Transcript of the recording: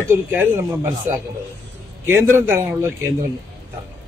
ഒരു കാര്യം നമ്മൾ മനസ്സിലാക്കേണ്ടത്, കേന്ദ്രം തരാനുള്ള കേന്ദ്രം തരണം.